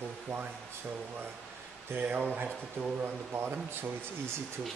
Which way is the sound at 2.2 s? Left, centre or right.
Right.